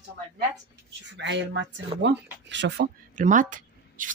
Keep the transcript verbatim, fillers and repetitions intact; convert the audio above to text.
نتوما البنات شوفوا معايا ال mat هو، شوفوا ال mat.